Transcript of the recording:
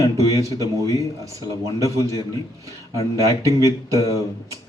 And 2 years with the movie, అసలు wonderful journey and acting with.